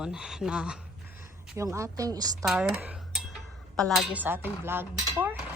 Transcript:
Na yung ating star palagi sa ating vlog before.